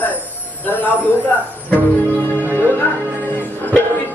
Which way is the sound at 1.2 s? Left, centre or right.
Left.